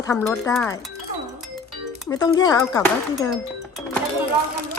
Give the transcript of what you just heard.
ทำรถได้ ไม่ต้องแยกเอากลับไว้ที่เดิม ลองทำ